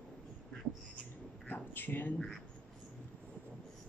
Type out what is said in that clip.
打圈。